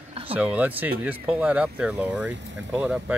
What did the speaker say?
So let's see, we just pull that up there, Lori, and pull it up by